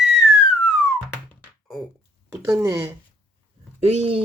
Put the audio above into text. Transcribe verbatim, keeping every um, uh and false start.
Bu da ne? Iy.